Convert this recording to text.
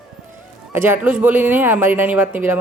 આજે આટલું જ બોલીને આ મારી નાની વાતને વિરામ.